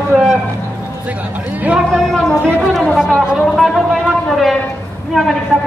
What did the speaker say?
18歳未満の低学年の方は歩道が開放されますので、速やかに帰宅。